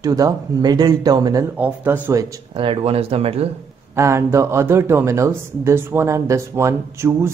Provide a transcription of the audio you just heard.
to the middle terminal of the switch. Red one is the middle, and the other terminals, this one and this one, choose.